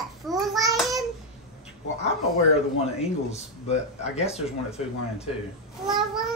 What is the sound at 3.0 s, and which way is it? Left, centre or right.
Speech, left.